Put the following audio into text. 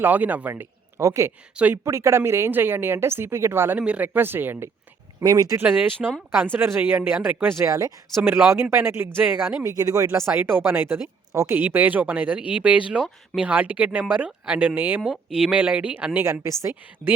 Login అవ్వండి. Okay. So ఇప్పుడు ఇక్కడ మీరు ఏం చేయండి అంటే సిపిగెట్ వాళ్ళని మీరు రిక్వెస్ట్ చేయండి, మేము ఇట్లా చేసినాం, కన్సిడర్ చేయండి అని రిక్వెస్ట్ చేయాలి. సో మీరు లాగిన్ పైన క్లిక్ చేయగానే మీకు ఇదిగో ఇట్లా సైట్ ఓపెన్ అవుతుంది. ఓకే, ఈ పేజ్ ఓపెన్ అవుతుంది. ఈ పేజ్లో మీ hall ticket number and name, email ID అన్నీ కనిపిస్తాయి.